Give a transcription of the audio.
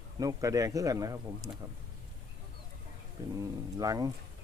นกกระแดงขึ้นกันนะครับผมนะครับ เป็นหลัง